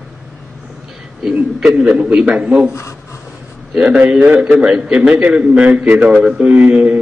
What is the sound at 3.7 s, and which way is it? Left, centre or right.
A man's voice, right.